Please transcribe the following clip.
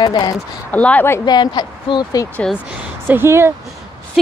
Caravans, a lightweight van packed full of features. So here,